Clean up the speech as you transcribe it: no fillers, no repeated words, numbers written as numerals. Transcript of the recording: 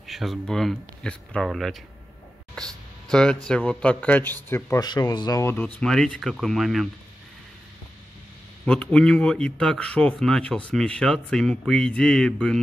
Сейчас будем исправлять. Кстати, вот о качестве пошива завода. Вот смотрите, какой момент. Вот у него и так шов начал смещаться. Ему, по идее, бы